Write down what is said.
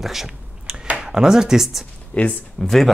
Conduction. Another test is Weber.